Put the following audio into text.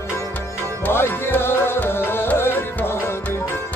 Vay.